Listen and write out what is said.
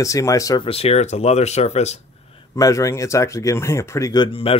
You can see my surface here. It's a leather surface. Measuring, it's actually giving me a pretty good measure.